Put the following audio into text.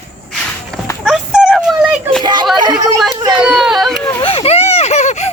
আসসালামু আলাইকুম। ওয়ালাইকুম আসসালাম।